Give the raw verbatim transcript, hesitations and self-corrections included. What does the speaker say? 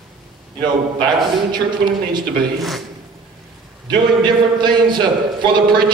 You know, vacuuming the church when it needs to be. Doing different things uh, for the preacher.